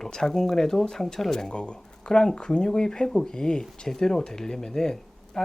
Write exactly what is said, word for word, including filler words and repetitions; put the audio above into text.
자궁근에도 상처를 낸 거고, 그러한 근육의 회복이 제대로 되려면은.